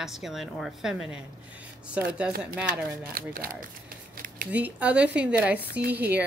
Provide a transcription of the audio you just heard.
Masculine or a feminine. So it doesn't matter in that regard. The other thing that I see here